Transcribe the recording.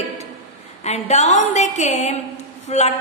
And down they came, fluttering.